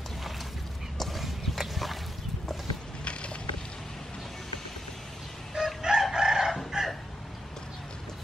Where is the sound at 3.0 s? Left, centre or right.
Left.